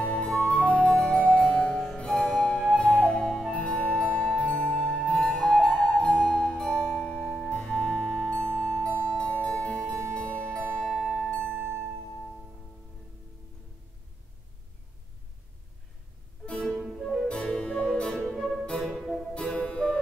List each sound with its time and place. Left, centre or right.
0.0 s music: centre
2.8 s flute: centre
3.5 s music: centre
4.5 s flute: centre
7.5 s music: left; by 11.0 s centre
11.0 s music: centre
11.2 s music: centre
11.5 s music: right
16.4 s music: centre
18.2 s music: centre
19.3 s music: centre